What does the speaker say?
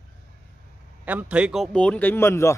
Em thấy có 4 cái mần rồi.